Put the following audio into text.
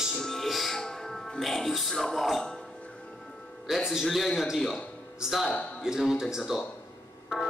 Jih meni v slovo. Reci življenju adijo. Zdaj je trenutek za to.